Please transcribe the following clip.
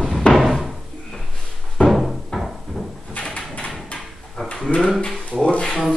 Acrylrot.